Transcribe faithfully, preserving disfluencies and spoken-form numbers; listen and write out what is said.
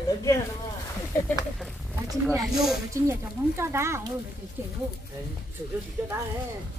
Chính nhà vô, chính nhà chồng không cho đá, không được chịu. Sử dụng cho đá.